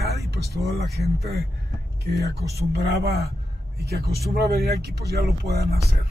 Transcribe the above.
Y pues toda la gente que acostumbraba y que acostumbra venir aquí, pues ya lo puedan hacer.